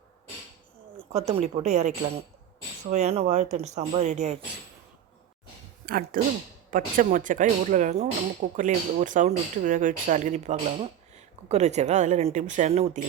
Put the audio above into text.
கொத்தமல்லி போட்டு இறக்கலாங்க. சுவையான வாழைத்தண்டு சாம்பார் ரெடி ஆகிடுச்சு. அடுத்தது பச்சை மொச்சக்காய் உருளைக்கிழங்கும் நம்ம குக்கர்லேயே ஒரு சவுண்டு விட்டு வேக வச்சு சால்கரி பார்க்கலாம். குக்கர் வச்சுருக்கோம். அதில் 2 டேபிள் ஸ்பூன் எண்ணெய் ஊற்றிக்கலாம்.